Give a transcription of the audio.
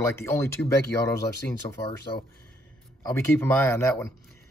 Like the only two Becky autos I've seen so far, so I'll be keeping my eye on that one.